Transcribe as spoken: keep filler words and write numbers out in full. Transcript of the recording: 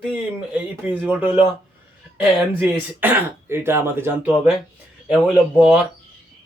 E P is equal to হলো M G H, এটা আমাদের জানতে হবে। এম হইলো ভর।